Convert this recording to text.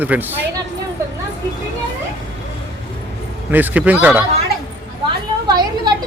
Friends. నీ skipping కాడ. వాళ్ళు వైర్లు.